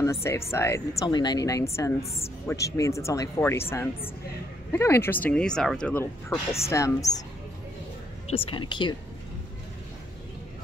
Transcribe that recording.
On the safe side. It's only 99 cents, which means it's only 40 cents. Look how interesting these are with their little purple stems. Just kind of cute.